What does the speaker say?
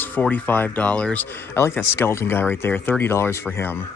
$45. I like that skeleton guy right there, $30 for him.